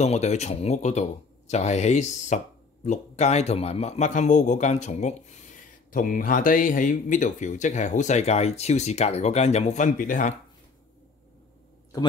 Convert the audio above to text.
到我哋去松屋嗰度，就係喺16街同埋 Markham Road 嗰間松屋，同下低喺 Middlefield，即係好世界超市隔離嗰間有冇分別咧嚇？咁啊？